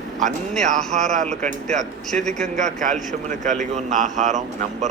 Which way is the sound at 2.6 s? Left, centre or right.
Right.